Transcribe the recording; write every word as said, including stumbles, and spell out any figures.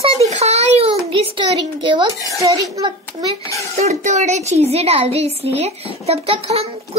दिखाई होंगी स्टरिंग के वक्त। स्टरिंग वक्त में थोड़े थोड़े चीजें डाल रही, इसलिए तब तक हम।